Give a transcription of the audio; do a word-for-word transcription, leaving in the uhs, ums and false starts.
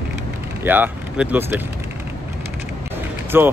Ja, wird lustig. So.